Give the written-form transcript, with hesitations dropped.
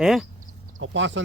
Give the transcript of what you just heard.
હે? કપાસ.